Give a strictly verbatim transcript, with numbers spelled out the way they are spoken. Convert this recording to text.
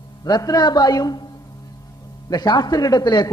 ரத்னாபாயும் இந்த சாஸ்திரிகளிடத்திலே.